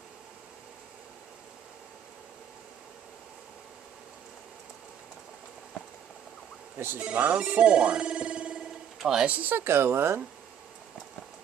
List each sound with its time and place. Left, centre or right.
7.0 s speech: right
8.9 s a sound: centre
9.2 s speech: right
9.7 s speech: right